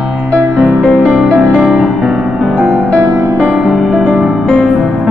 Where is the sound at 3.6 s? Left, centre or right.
Centre.